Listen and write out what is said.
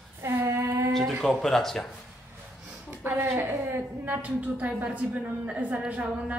Czy tylko operacja? Ale na czym tutaj bardziej by nam zależało? Na